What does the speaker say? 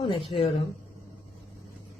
Un ekliyorum.